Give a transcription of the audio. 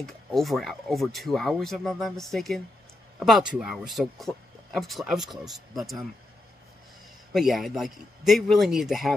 Over 2 hours, if I'm not mistaken. About 2 hours, so I was close, but yeah, like, they really needed to have